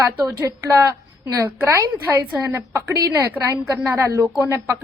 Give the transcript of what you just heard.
તો જેટલા ક્રાઇમ થાય છે એને પકડીને, ક્રાઇમ કરનારા લોકોને પકડી.